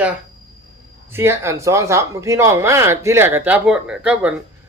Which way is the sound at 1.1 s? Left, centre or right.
Centre.